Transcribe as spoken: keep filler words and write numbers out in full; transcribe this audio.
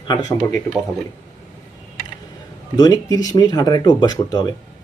হাঁটা সম্পর্কে একটু কথা বলি। দৈনিক তিরিশ মিনিট হাঁটার একটা অভ্যাস করতে হবে।